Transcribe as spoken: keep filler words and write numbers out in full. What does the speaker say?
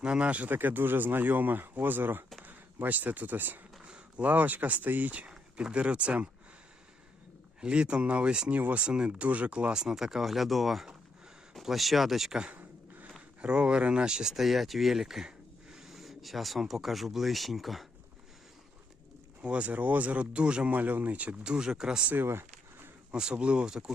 На наше таке дуже знайоме озеро. Бачите, тут ось лавочка стоїть під деревцем. Літом, навесні, восени дуже класна така оглядова площадочка. Ровери наші стоять, велики. Зараз вам покажу ближченько. Озеро, озеро дуже мальовниче, дуже красиве. Особливо в таку.